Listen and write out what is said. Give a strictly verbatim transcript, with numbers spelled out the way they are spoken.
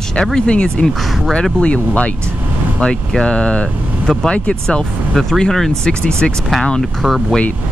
Everything is incredibly light. Like, uh, the bike itself, the three hundred sixty-six pound curb weight.